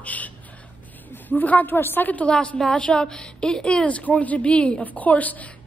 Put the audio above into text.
Moving on to our second to last matchup, it is going to be, of course,